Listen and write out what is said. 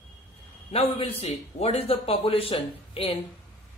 Now we will see what is the population in